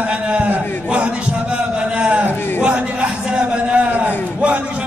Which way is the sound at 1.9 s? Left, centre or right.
Centre.